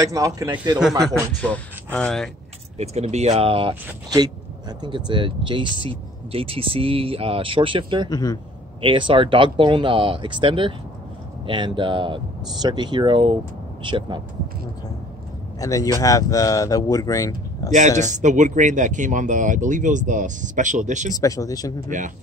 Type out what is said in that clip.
Not connected or my horn, so. All right. It's gonna be I think it's a JTC short shifter, ASR dogbone extender, and Circuit Hero shift knob. Okay. And then you have the wood grain. Yeah, center. Just the wood grain that came on the, I believe it was the special edition. Special edition. Mm-hmm. Yeah.